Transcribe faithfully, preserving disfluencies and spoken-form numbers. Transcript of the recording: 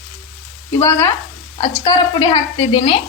ಇವಾಗ ಅಚ್ಕಾರ ಪುಡಿ ಹಾಕ್ತಿದ್ದೀನಿ.